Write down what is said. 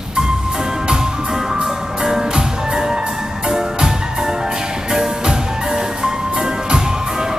(no speech)